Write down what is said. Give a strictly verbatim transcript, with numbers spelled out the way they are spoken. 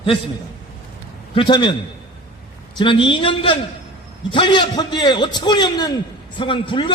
했습니다. 그렇다면 지난 이 년간 이탈리아 펀드에 어처구니 없는 상환 불가.